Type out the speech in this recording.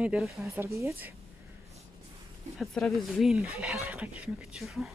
يديروا فيها زربيات. هاد الزرابي زوينين في الحقيقة كيف ما كتشوفوا.